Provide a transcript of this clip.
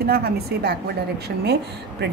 हम इसे backward direction में।